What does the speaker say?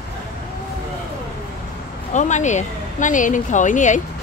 អូម៉ានេះម៉ានេះនឹងក្រោយនេះអី។